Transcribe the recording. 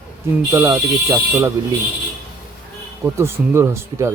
তিনতলা থেকে চারতলা বিল্ডিং, কত সুন্দর হসপিটাল।